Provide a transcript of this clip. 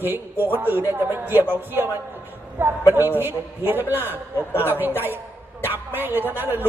ทิ้งกลัวคนอื่นเนี่ยจะมาเหยียบเอาเขี้ยวมัน มันมีพิษใช่ไหมล่ะ เดี๋ยวตาย ตัดสินใจจับแม่งเลยเท่านั้นแหละ